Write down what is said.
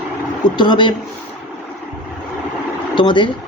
উত্তর হবে তোমাদের।